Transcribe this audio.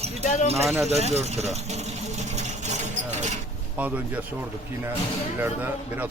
Biber 15 lira. Nane de 4 lira. Evet. Az önce sorduk, yine ileride biraz.